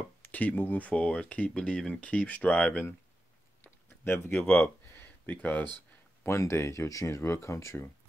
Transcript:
Keep moving forward. Keep believing. Keep striving. Never give up, because one day your dreams will come true.